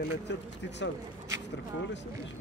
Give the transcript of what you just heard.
Летят птица. Страхува ли се?